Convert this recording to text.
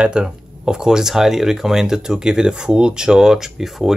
Of course, it's highly recommended to give it a full charge before